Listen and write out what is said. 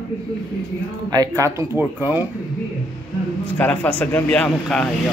Aí cata um porcão. Os caras façam gambiarra no carro aí, ó.